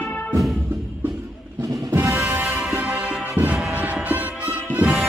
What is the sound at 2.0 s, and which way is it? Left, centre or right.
Music, right.